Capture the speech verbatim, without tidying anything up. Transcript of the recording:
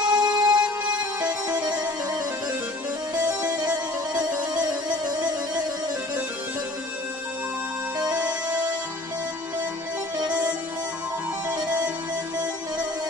(no speech)